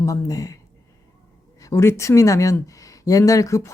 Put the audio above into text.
고맙네. 우리 틈이 나면 옛날 그